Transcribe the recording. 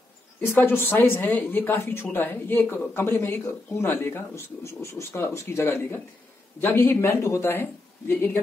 इसका जो साइज है ये काफी छोटा है, ये एक कमरे में एक कोना लेगा, उसकी जगह लेगा। जब यही मेल्ट होता है, ये एक।